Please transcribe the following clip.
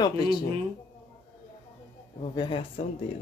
Não, Pretinho. Vou ver a reação dele.